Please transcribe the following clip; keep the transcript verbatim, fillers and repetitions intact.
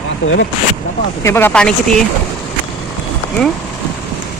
हे बघ, पाणी किती आहे. हम्म?